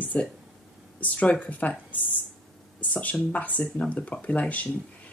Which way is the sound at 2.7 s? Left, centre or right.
Left.